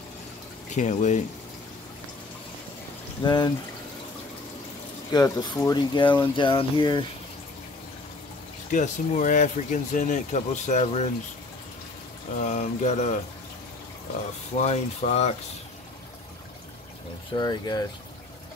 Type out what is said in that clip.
Can't wait. Then got the 40 gallon down here. It's got some more Africans in it, a couple Severins. Got a flying fox. I'm sorry guys.